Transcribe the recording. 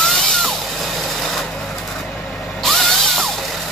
(no speech)